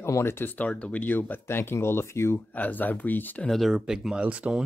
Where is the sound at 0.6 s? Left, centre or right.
Left.